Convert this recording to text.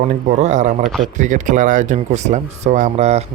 অনেক বড়। আর আমরা একটা ক্রিকেট খেলার আয়োজন করছিলাম। সো আমরা